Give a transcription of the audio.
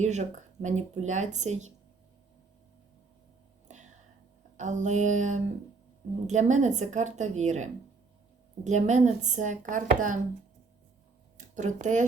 Інтрижок, маніпуляцій. Але для мене це карта віри. Для мене це карта про те,